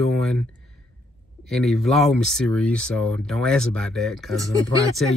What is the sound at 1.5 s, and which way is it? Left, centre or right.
A woman's voice, centre.